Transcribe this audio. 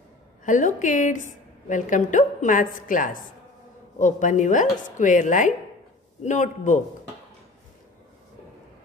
Hello kids, welcome to maths class. Open your square line notebook.